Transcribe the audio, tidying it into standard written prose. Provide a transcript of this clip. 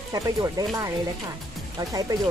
ใช้ประโยชน์ได้มากเลยเลยค่ะ เราใช้ประโยชน์